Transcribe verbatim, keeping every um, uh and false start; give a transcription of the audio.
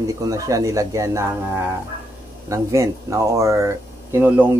Hindi ko na siya nilagyan ng uh, ng vent, no, or kinulong.